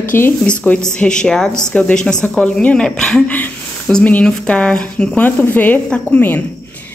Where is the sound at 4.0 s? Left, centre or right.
Left.